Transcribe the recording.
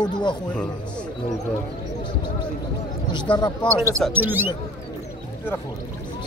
أخويا. الله يبارك. واش دار رابار ديال البلاد. دير أخويا.